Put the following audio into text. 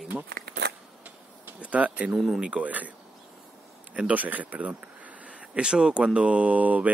Mismo. Está en un único eje. En dos ejes, perdón. Eso cuando